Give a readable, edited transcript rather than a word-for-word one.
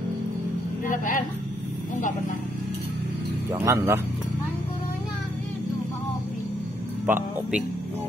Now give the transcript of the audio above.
Di DPR? Oh, enggak pernah. Janganlah. Kan gurunya itu Pak Opik. Pak Opik.